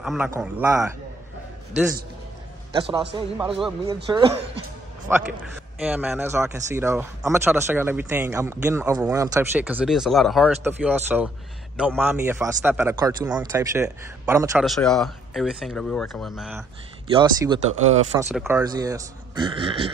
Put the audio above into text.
I'm not gonna lie. That's what I said. You might as well me and Trey. Fuck it. Yeah, man, that's all I can see, though. I'm gonna try to show y'all everything. I'm getting overwhelmed type shit because it is a lot of hard stuff, y'all. So don't mind me if I stop at a car too long type shit. But I'm gonna try to show y'all everything that we're working with, man. Y'all see what the fronts of the cars is.